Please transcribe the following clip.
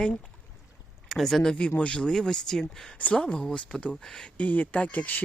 За нові можливості. Слава Господу! І так як ще